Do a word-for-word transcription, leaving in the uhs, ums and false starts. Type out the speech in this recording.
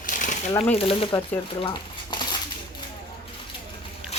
எல்லாமே இதுலேருந்து பறித்து எடுத்துக்கலாம்.